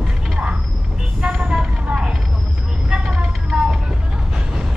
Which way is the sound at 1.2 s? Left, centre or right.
Centre.